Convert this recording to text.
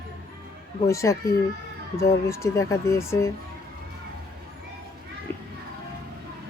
বৈশাখী ঝড় বৃষ্টি দেখা দিয়েছে।